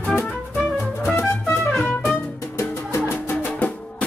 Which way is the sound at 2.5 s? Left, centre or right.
Left.